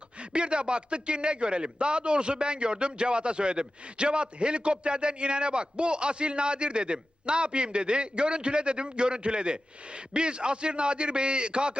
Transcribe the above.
Bir de baktık ki ne görelim. Daha doğrusu ben gördüm, Cevat'a söyledim. Cevat, helikopterden inene bak. Bu Asil Nadir dedim. Ne yapayım dedi. Görüntüle dedim, görüntüledi. Biz Asil Nadir Bey'i KK.